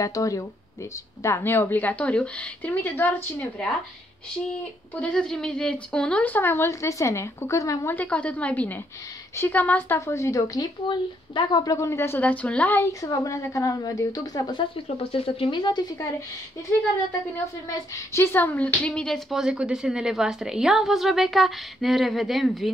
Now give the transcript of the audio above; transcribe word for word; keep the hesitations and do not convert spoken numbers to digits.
Obligatoriu. Deci, da, nu e obligatoriu. Trimite doar cine vrea și puteți să trimiteți unul sau mai multe desene. Cu cât mai multe, cu atât mai bine. Și cam asta a fost videoclipul. Dacă v-a plăcut, nu uitați să dați un like, să vă abonați la canalul meu de YouTube, să apăsați pe clopoțel, să primiți notificare de fiecare dată când eu filmez și să-mi trimiteți poze cu desenele voastre. Eu am fost Rebecca, ne revedem vineri.